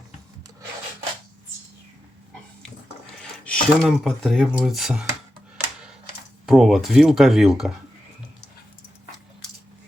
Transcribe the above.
Ще нам потребуется провод вилка-вилка.